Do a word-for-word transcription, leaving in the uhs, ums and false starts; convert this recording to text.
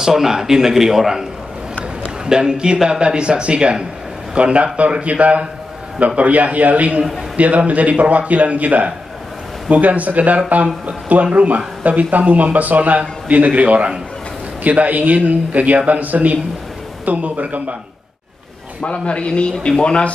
Mempesona di negeri orang. Dan kita tadi saksikan konduktor kita, Doktor Yahya Ling, dia telah menjadi perwakilan kita. Bukan sekedar tuan rumah, tapi tamu mempesona di negeri orang. Kita ingin kegiatan seni tumbuh berkembang. Malam hari ini di Monas.